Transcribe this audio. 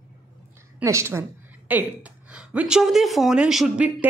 Next one, eighth, which of the following should be